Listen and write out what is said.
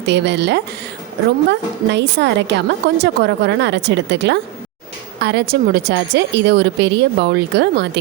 தேவையில்லை. ரொம்ப நைஸாக அரைக்காமல் கொஞ்சம் கொர கொரன்னு அரைச்சி எடுத்துக்கலாம். அரைச்சி முடிச்சாச்சு. இதை ஒரு பெரிய பவுலுக்கு மாற்றி.